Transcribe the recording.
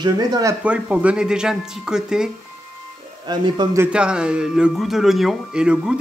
Je mets dans la poêle pour donner déjà un petit côté à mes pommes de terre, le goût de l'oignon et le goût